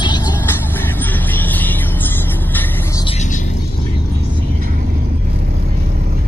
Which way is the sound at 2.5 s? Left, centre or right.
Centre.